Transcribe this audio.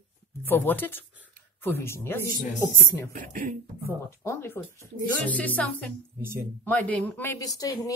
For what it? For vision, yes? Yes. Optic nerve. For what? Only for. Do you see something? Vision. My day, maybe stay.